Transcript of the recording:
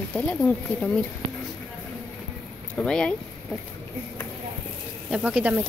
Tela de 1 kilo, mira. ¿Lo veis ahí? Después aquí también.